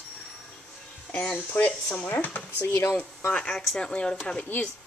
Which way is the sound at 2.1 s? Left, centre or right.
Left.